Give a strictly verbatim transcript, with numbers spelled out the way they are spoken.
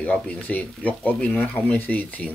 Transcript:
嗰邊先，肉嗰邊咧後尾先至煎。